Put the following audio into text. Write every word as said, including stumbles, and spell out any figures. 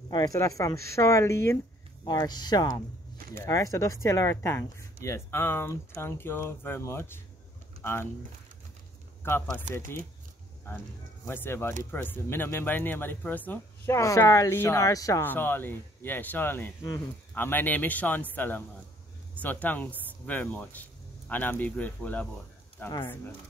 All right, so that's from Charlene or Sean. Yeah. All right, so just tell her thanks. Yes, um, thank you very much. And Capacity and whatever the person. Me not remember the name of the person. Sean. Charlene or Sean. Charlene. Yeah, Charlene. Mm-hmm. And my name is Sean Solomon. So thanks very much. And I'm be grateful about that. Thanks All right. very much.